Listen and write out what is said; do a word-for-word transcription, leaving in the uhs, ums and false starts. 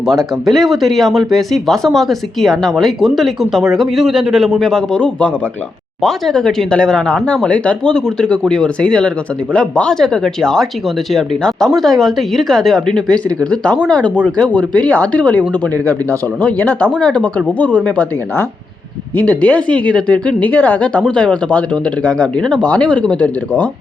வணக்கம். விளைவு தெரியாமல் பேசி வசமாக சிக்கிய அண்ணாமலை, கொந்தளிக்கும் தமிழகம். இது குறித்து இந்த முழுமையாக பார்க்க போறோம், வாங்க பார்க்கலாம். பாஜக கட்சியின் தலைவரான அண்ணாமலை தற்போது கொடுத்திருக்கக்கூடிய ஒரு செய்தியாளர்கள் சந்திப்புல பாஜக கட்சி ஆட்சிக்கு வந்துச்சு அப்படின்னா தமிழ் தாய் வாழ்த்து இருக்காது அப்படின்னு பேசியிருக்கிறது தமிழ்நாடு முழுக்க ஒரு பெரிய அதிர்வலையை உண்டு பண்ணியிருக்கு அப்படின்னு தான் சொல்லணும். ஏன்னா தமிழ்நாட்டு மக்கள் ஒவ்வொருவருமே பார்த்தீங்கன்னா இந்த தேசிய கீதத்திற்கு நிகராக தமிழ் தாய் வாழ்த்தை பார்த்துட்டு வந்துட்டு இருக்காங்க அப்படின்னு நம்ம அனைவருக்குமே தெரிஞ்சிருக்கோம்.